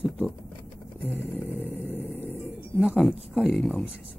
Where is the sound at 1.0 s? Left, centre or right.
Left.